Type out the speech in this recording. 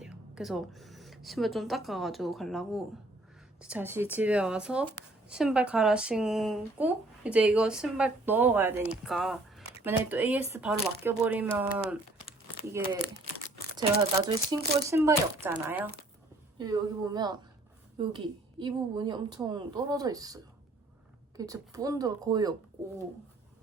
그래서 신발 좀 닦아가지고 가려고 다시 집에 와서 신발 갈아 신고 이제 이거 신발 넣어가야 되니까 만약에 또 AS 바로 맡겨버리면 이게 제가 나중에 신고 올 신발이 없잖아요. 여기 보면 여기 이 부분이 엄청 떨어져 있어요. 이제 본드가 거의 없고.